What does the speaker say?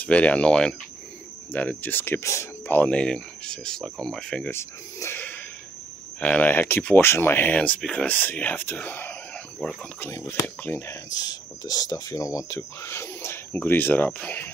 It's very annoying that it just keeps pollinating. It's just like on my fingers. And I keep washing my hands because you have to work on clean with clean hands with this stuff. You don't want to grease it up.